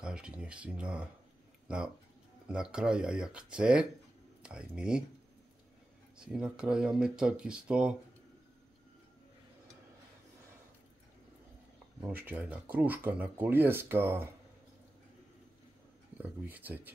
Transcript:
Každý nech si nakrája, jak chce. Aj my si nakrájame takisto. Môžete aj na krúžka, na kolieska, jak vy chcete.